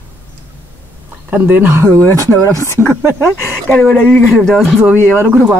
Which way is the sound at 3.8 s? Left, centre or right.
Centre.